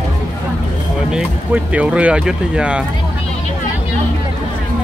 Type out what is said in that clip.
วันนี้ก๋วยเตี๋ยวเรืออยุธยา